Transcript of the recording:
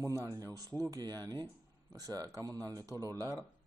Коммунальные услуги, ya'ni o'sha коммунальный to'lovlar.